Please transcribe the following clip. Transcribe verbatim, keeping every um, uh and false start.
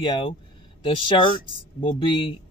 The shirts will be